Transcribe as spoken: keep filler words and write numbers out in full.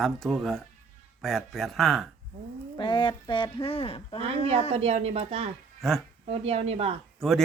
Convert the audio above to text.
ามตัวก็แปดแปดห้า แปดแปดห้า หางเดียวตัวเดียวนี่บ่จ้า ฮะ ตัวเดียวนี่บ่ ตัวเดียว